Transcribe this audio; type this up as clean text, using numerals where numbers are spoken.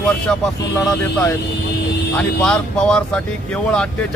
वर्षापासून लढा देत आहेत आणि पार्थ पवारसाठी केवळ 48.